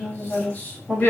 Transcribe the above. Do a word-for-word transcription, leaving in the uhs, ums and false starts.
Zaraz.